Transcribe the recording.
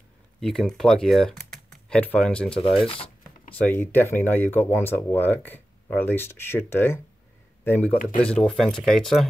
You can plug your headphones into those, so you definitely know you've got ones that work, or at least should do. Then we've got the Blizzard Authenticator.